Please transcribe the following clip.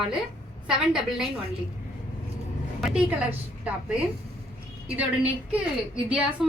799 only. Multi colour top. இதோட neck வித்தியாசமா.